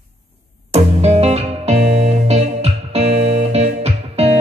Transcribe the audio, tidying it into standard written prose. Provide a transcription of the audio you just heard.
(no speech)